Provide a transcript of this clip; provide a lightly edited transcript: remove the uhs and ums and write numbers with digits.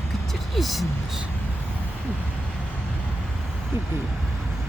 Gıcır yesinler. Bebeğim.